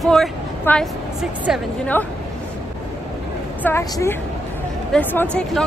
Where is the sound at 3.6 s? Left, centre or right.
Centre.